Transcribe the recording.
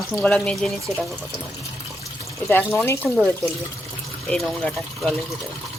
বাসনগুলো মেজে নিচ্ছে, দেখো কত নোংরা। এটা এখন অনেকক্ষণ ধরে চলবে এই নোংরাটা জলের ভিতরে।